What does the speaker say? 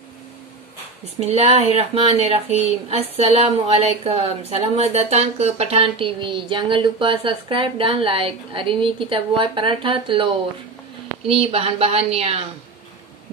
Bismillahirrahmanirrahim. Assalamualaikum. Selamat datang ke Pathaan TV. Jangan lupa subscribe dan like. Hari ini kita buat paratha telur. Ini bahan-bahannya.